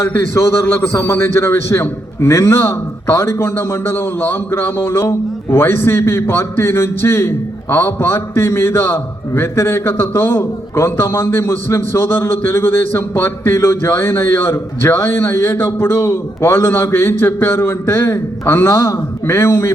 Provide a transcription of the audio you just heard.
సోదరులకు సంబంధించిన విషయం. నిన్న తాడికొండ మండలం లాం గ్రామంలో వైసీపీ పార్టీ నుంచి ఆ పార్టీ మీద వ్యతిరేకతతో కొంతమంది ముస్లిం సోదరులు తెలుగుదేశం పార్టీలో జాయిన్ అయ్యారు. జాయిన్ అయ్యేటప్పుడు వాళ్ళు నాకు ఏం చెప్పారు అంటే, అన్నా, మేము మీ